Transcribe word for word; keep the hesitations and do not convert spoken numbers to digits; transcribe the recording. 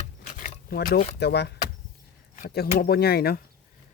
หัวดกแต่ว่า อาจจะหัวบ่ใหญ่เนาะ